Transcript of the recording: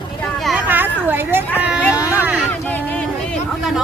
แม่ค้าสวยด้วยค่ะ